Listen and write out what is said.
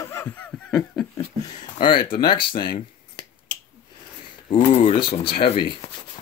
All right, the next thing. Ooh, this one's heavy.